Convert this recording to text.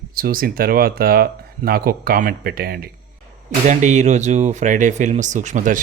చూసిన తర్వాత నాకు ఒక కామెంట్ పెట్టేయండి. ఇదండి ఈరోజు ఫ్రైడే ఫిల్మ్ సూక్ష్మదర్శి.